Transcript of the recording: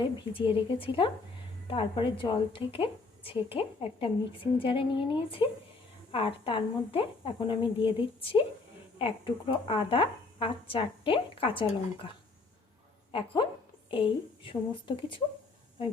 ভিজিয়ে রেখেছিলাম, তারপরে জল থেকে ছেঁকে একটা মিক্সিং জারে নিয়ে নিয়েছি। আর তার মধ্যে এখন আমি দিয়ে দিচ্ছি এক টুকরো আদা আর 4টে কাঁচা লঙ্কা। এখন এই সমস্ত কিছু আমি